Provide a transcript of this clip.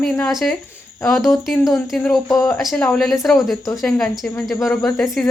आम्ही ना असे 2-3 2-3 रोपं असे लावलेलेच राहू देतो शेंगांचे, म्हणजे बरोबर त्या सीझन.